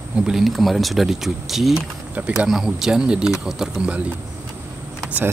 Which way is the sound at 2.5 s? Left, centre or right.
Centre.